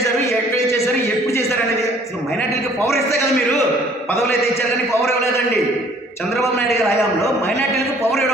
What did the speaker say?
ఎక్కడ చేశారు, ఎప్పుడు చేశారు అనేది. అసలు మైనార్టీలకి పవర్ ఇస్తే కదా మీరు పదవులు అయితే ఇచ్చారు కానీ పవర్ ఇవ్వలేదండి. చంద్రబాబు నాయుడు గారి హయాంలో మైనార్టీలకు పవర్ ఇవ్వడం.